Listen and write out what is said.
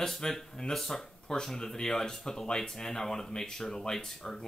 In this portion of the video, I just put the lights in. I wanted to make sure the lights are